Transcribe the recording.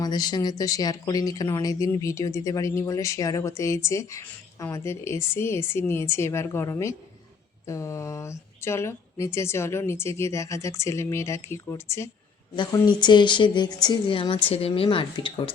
তোমাদের সঙ্গে তো শেয়ার করিনি, কারণ অনেকদিন ভিডিও দিতে পারিনি বলে শেয়ারও করতে। এই যে আমাদের এসি নিয়েছি এবার গরমে। তো চলো নিচে চলো, নিচে গিয়ে দেখা যাক ছেলে মেয়েরা কী করছে। দেখো নিচে এসে দেখছি যে আমার ছেলে মেয়ে মারপিট করছে।